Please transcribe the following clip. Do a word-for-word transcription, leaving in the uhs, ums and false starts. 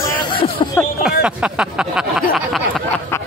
Walmart.